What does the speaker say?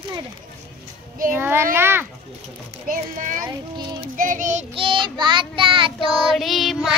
गुदरे के बाटा तोड़ी।